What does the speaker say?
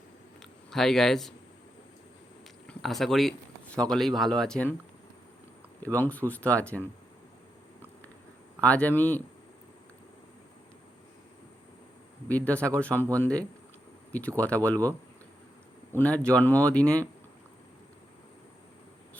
Hi guys, আশা করি সকলেই ভালো আছেন এবং সুস্থ আছেন। আজ আমি বিদ্যাসাগর সম্বন্ধে কিছু কথা বলবো। ওনার জন্মদিনে।